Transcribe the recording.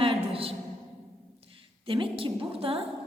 Demek ki burada